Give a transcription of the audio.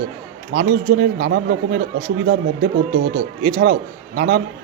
মানুষজনের নানান রকমের অসুবিধার মধ্যে পড়তে হতো। এছাড়াও নানান।